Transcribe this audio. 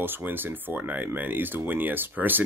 Most wins in Fortnite, man. He's the winniest person.